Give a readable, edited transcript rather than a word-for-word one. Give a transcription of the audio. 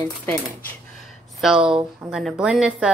And spinach. So I'm going to blend this up.